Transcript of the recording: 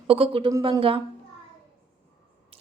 ఒక కుటుంబంగా.